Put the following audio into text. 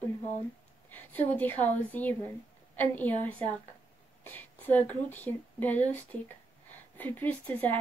Und Wohn, so die Haus 7 in ihr Sack. Zwei Grutchen belustigt, verpisste.